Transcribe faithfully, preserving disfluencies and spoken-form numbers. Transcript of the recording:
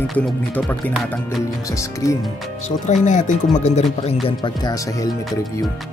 Yung tunog nito pag tinatanggal yung sa screen. So try natin kung maganda rin pakinggan pagka sa helmet review.